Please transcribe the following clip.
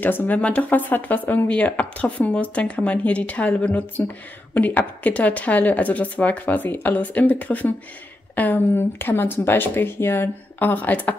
Also wenn man doch was hat, was irgendwie abtropfen muss, dann kann man hier die Teile benutzen und die Abgitterteile, also das war quasi alles inbegriffen, kann man zum Beispiel hier auch als